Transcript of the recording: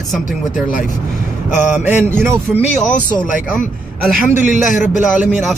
Something with their life. And you know, for me also, like, I'm Alhamdulillah Rabbil Alameen, I've